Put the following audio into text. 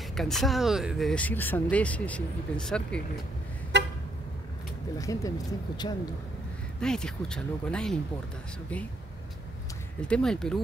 Cansado de decir sandeces y pensar que la gente me está escuchando. Nadie te escucha, loco, a nadie le importas, ¿ok? El tema del Perú.